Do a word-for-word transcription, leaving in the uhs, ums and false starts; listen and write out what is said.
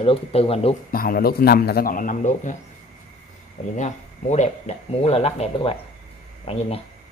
Đốt thứ tư và đốt màu hồng là đốt thứ năm, là ta còn là năm đốt nữa. Bạn nhìn thấy không? Múa đẹp, đẹp, múa là lắc đẹp đó các bạn. Bạn nhìn nè.